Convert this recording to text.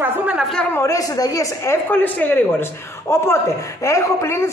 Προσπαθούμε να φτιάχνουμε ωραίες συνταγές, εύκολες και γρήγορες. Οπότε, έχω πλύνει.